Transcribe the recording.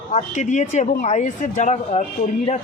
আটকে দিয়েছে এবং আইএসএফ যারা কর্মীরা।